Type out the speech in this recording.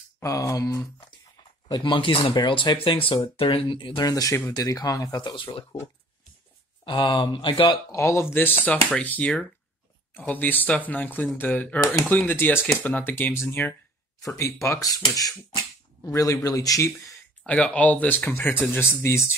like monkeys in a barrel type thing. So they're in the shape of Diddy Kong. I thought that was really cool. I got all of this stuff right here, all these stuff, not including the, or including the DS case, but not the games in here, for $8, which really, really cheap. I got all of this compared to just these.